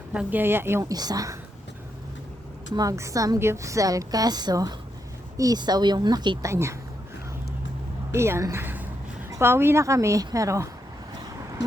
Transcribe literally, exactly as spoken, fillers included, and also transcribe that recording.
Nagyaya yung isa mag samgyupsal, kaso isaw yung nakita niya. Iyan. Pauwi na kami pero.